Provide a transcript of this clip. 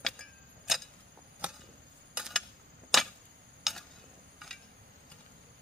(no speech)